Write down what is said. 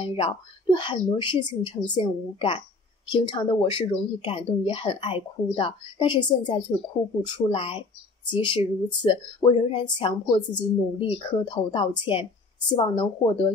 扰，对很多事情呈现无感。平常的我是容易感动，也很爱哭的，但是现在却哭不出来。即使如此，我仍然强迫自己努力磕头道歉，希望能获得。